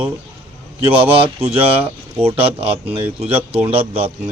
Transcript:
की बाबा, तुझ्या पोटात आत नाही, तुझ्या तोंडात दात नाही.